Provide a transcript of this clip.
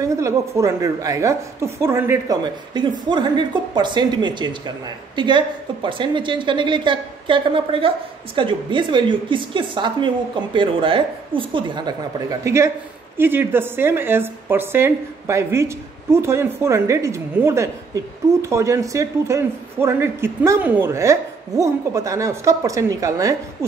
तो लगभग 400 आएगा, तो 400 कम है, लेकिन 400 को परसेंट में चेंज करना है, ठीक है। तो परसेंट में चेंज करने के लिए क्या क्या करना पड़ेगा, इसका जो बेस वैल्यू किसके साथ में वो कंपेयर हो रहा है उसको ध्यान रखना पड़ेगा, ठीक है। Is it the same as percent by which 2400 is more than, 2000 से 2400 कितना मोर है वो हमको बताना है, उसका परसेंट निकालना है।